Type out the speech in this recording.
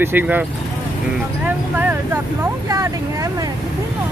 Đi sinh thôi. Ừ. Còn em cũng phải ở giọt máu gia đình em này.